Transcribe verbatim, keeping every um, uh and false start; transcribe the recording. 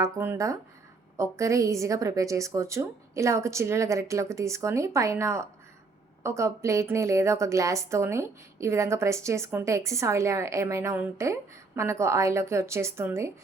కాకుండా ఒక్కరే ఈజీగా ప్రిపేర్ చేసుకోవచ్చు. ఇలా ఒక చిల్లుల గరిటెలోకి తీసుకొని పైన ఒక ప్లేట్ని లేదా ఒక గ్లాస్తోని ఈ విధంగా ప్రెస్ చేసుకుంటే ఎక్సెస్ ఆయిల్ ఏమైనా ఉంటే మనకు ఆయిల్లోకి వచ్చేస్తుంది.